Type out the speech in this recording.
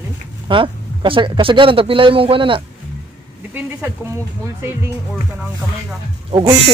Ha? Kasagaran tagpila imong kuan na? Depende sad kung wholesaling or kanang kamay ra. Og wholesale.